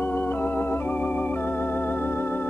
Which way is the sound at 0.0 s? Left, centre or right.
Left.